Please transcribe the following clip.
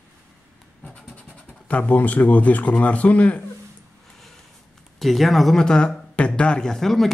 Τα bonus λίγο δύσκολο να έρθουν. Και για να δούμε τα πεντάρια θέλουμε.